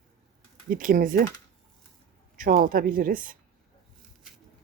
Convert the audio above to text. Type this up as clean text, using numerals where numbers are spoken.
Bitkimizi çoğaltabiliriz.